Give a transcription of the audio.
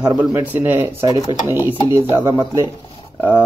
Herbal medicine है, side effect नहीं, इसीलिए ज़्यादा मत ले।